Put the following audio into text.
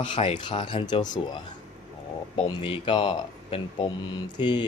ใครฆ่าท่านเจ้าสัว อ๋อปมนี้ก็เป็นปมที่